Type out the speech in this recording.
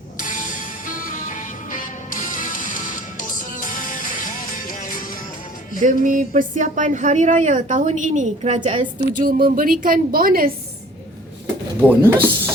Demi persiapan Hari Raya tahun ini, kerajaan setuju memberikan bonus. Bonus?